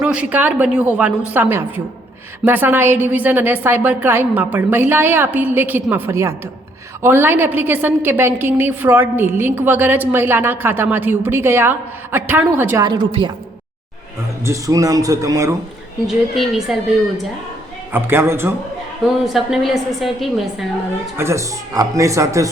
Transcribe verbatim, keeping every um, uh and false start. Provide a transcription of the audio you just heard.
શિકાર બન્યું હોવાનું સામે આવ્યું. મહેસાણા એ ડિવિઝન અને સાયબર ક્રાઇમમાં પણ મહિલાએ આપી લેખિતમાં ફરિયાદ. ઓનલાઈન એપ્લિકેશન કે બેન્કિંગની ફ્રોડની લિંક વગર જ મહિલાના ખાતામાંથી ઉપડી ગયા અઠ્ઠાણું હજાર રૂપિયા. જી, શું નામ છે તમારું? જ્યોતિ વિશાલભાઈ ઓઝા. આપ ક્યાં રહો છો? હું સપના વિલાસ સોસાયટી, મહેસાણામાં રહું છું. અચ્છા, આપની સાથે.